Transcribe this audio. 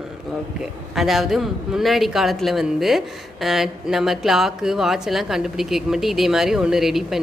Okay, அதாவது முன்னாடி காலத்தில் வந்து நம்ம கிளாக்கு வாட்செல்லாம் கண்டுபிடிக்க மட்டும் இதே மாதிரி ஒன்று ரெடி பண்ணி.